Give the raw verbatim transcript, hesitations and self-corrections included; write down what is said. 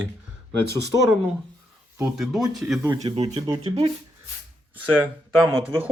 На цю сторону. Тут ідуть, ідуть, ідуть, ідуть, ідуть. Все, там от виходить.